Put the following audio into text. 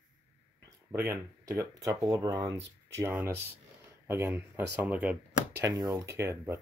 But again, to get a couple of LeBrons, Giannis. Again, I sound like a 10-year-old kid, but.